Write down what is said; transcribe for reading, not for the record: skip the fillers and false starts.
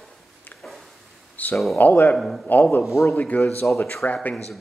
So all the worldly goods, all the trappings of